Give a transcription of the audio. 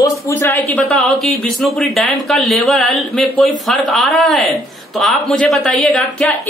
दोस्त पूछ रहा है कि बताओ कि विष्णुपुरी डैम का लेवल में कोई फर्क आ रहा है, तो आप मुझे बताइएगा क्या